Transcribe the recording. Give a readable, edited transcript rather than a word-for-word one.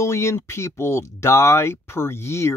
Million people die per year.